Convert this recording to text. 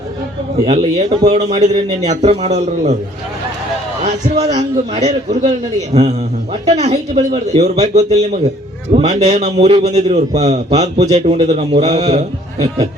ಎಲ್ಲ ಏಟು ಪೌಡ ಮಾಡಿದ್ರೆ ನಿನ್ನ ಎತ್ತರ ಮಾಡೋಲ್ರಲ್ಲ ಅವ್ರು. ಆಶೀರ್ವಾದ ಹಂಗ ಮಾಡ್ಯಾರ ಗುರುಗಳು ನನಗೆ. ಹಾ ಹಾ ಹಾ ಒಟ್ಟ ನಾ ಹೈಟ್ ಬೆಳಿಬಾರ್ದು. ಇವ್ರ ಬಗ್ಗೆ ಗೊತ್ತಿಲ್ಲ ನಿಮಗ. ಮೊನ್ನೆ ನಮ್ಮ ಊರಿಗೆ ಬಂದಿದ್ರು ಇವ್ರು, ಪಾದ ಪೂಜೆ ಇಟ್ಕೊಂಡಿದ್ರು ನಮ್ಮ ಊರಾಗ.